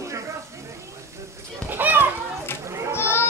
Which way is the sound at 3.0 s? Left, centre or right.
Left.